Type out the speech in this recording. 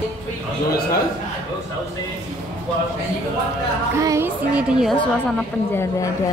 Guys, ini dia suasana penjara.